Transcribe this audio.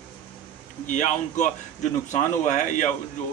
या उनका जो नुकसान हुआ है या जो।